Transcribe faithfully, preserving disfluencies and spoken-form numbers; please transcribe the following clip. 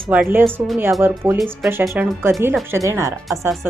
वाढले असून यावर पोलीस प्रशासन कधी लक्ष देणार असा.